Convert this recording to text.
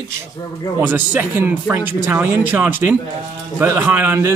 Was a second French battalion charged in, but the Highlanders.